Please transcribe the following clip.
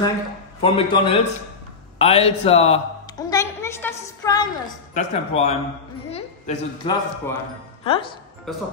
Von McDonald's. Alter. Und denk nicht, dass es Prime ist. Das ist kein Prime. Das ist klar, das ist Prime. Was? Das ist doch